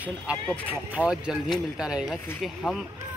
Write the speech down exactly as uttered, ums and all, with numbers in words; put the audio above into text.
आपको बहुत जल्द ही मिलता रहेगा, क्योंकि हम।